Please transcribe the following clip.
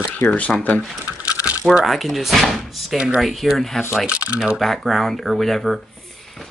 Here or something, where I can just stand right here and have like no background or whatever.